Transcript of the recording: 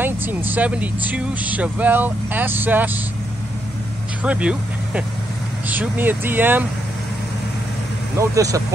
1972 Chevelle SS Tribute. Shoot me a DM. No disappointment.